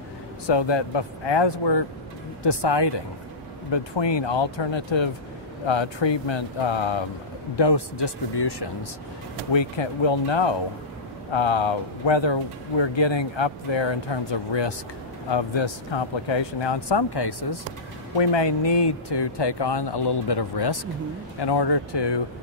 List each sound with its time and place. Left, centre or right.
0.5 s speech: left
7.5 s speech: left
9.5 s speech: left